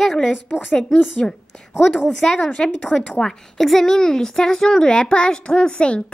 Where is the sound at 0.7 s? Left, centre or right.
Centre.